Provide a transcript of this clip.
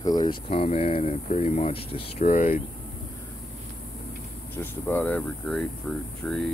Caterpillars come in and pretty much destroyed just about every grapefruit tree.